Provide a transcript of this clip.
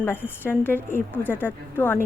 বাস স্ট্যান্ডের এই পূজাটা তো অনেক।